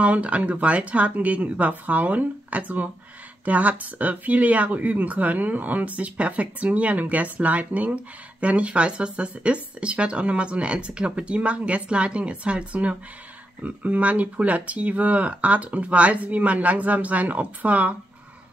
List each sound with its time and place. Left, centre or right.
0.0 s speech: right